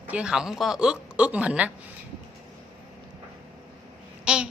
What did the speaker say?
Chứ không có ướt ướt mình á.